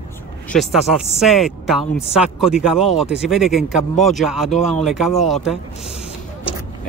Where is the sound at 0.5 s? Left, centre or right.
Centre.